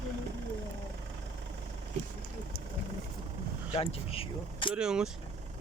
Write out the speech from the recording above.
Can çekişiyor. Görüyorsunuz.